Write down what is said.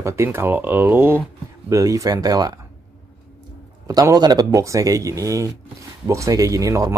Dapetin kalau lo beli Ventela. Pertama lo akan dapet boxnya kayak gini. Boxnya kayak gini normal.